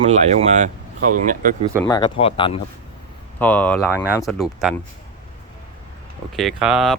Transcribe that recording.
มันไหลออกมาเข้าตรงเนี้ยก็คือส่วนมากก็ท่อตันครับ ท่อรางน้ำสรุปตัน โอเคครับ